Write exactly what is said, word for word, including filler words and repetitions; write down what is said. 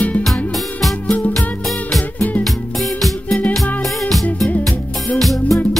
අන් සතු හතකට පෙම් කළ වරදට ලොව මට.